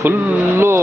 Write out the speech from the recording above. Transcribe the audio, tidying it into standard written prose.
Full.